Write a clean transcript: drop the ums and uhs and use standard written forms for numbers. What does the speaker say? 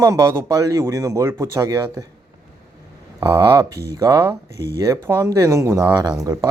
만 봐도 빨리 우리는 뭘 포착해야 돼? 아, B가 A에 포함되는구나 라는 걸.